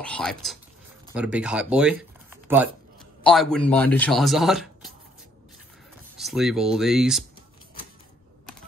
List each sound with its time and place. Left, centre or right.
0.0 s speech: centre
6.1 s speech: centre